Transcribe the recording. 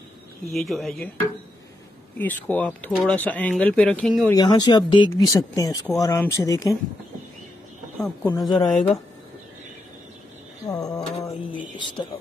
ये जो एज है इसको आप थोड़ा सा एंगल पे रखेंगे और यहाँ से आप देख भी सकते हैं इसको, आराम से देखें, आपको नज़र आएगा। ये इस तरह।